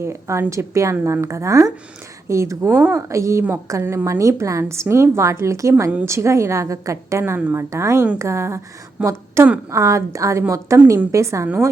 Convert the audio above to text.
అని చెప్పి అన్నాను కదా. ఇదిగో ఈ మొక్కల్ని, మనీ ప్లాంట్స్ని వాటికి మంచిగా ఇలాగ కట్టాను అనమాట. ఇంకా మొత్తం అది మొత్తం నింపేశాను.